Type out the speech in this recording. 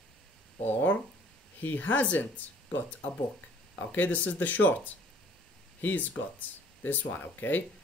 Or he hasn't got a book. Okay, this is the short. He's got this one, okay?